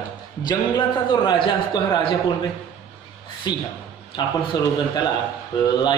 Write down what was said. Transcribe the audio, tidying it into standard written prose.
जंगलाचा जो राजा असतो, हा राजा कोण रे? सिंह. आपण सर्वजण त्याला.